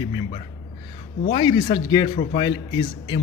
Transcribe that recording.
Member. Why ResearchGate profile is